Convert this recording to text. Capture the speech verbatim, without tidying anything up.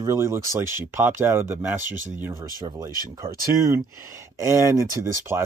Really looks like she popped out of the Masters of the Universe Revelation cartoon and into this plastic.